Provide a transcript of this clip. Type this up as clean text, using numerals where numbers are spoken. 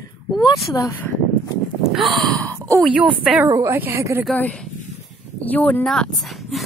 What the? Oh, you're feral. Okay, I gotta go. You're nuts.